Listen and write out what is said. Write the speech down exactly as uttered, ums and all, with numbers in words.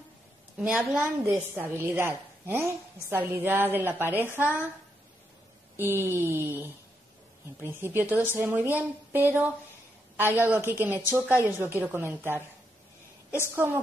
Me hablan de estabilidad, ¿eh? Estabilidad en la pareja y en principio todo se ve muy bien, pero hay algo aquí que me choca y os lo quiero comentar. Es como